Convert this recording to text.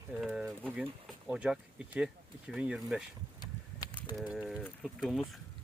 Bugün Ocak 2 2025. Tuttuğumuz